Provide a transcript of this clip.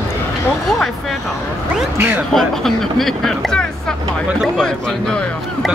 我估係 feta 咯。咩？我問咗呢樣，真係失禮，可唔可以剪咗佢啊？